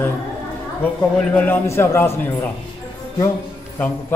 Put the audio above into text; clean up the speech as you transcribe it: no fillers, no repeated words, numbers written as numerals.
वो को बोले बोले हमसे अपराध नहीं हो रहा। क्यों? तो हमको।